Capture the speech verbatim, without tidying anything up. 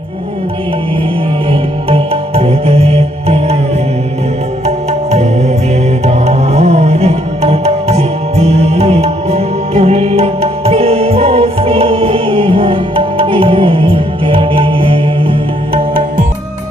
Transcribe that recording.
ഹൃദയത്തിൽ ദിവ്യദാനങ്ങൾ ചിന്തിയെന്നുള്ളിൽ ദൈവസ്നേഹം നിറയ്ക്കണേ.